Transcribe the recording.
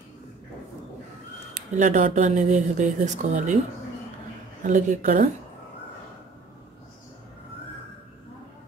ఇలా డాట్ అనేది వేసేసుకోవాలి. అలాగే ఇక్కడ.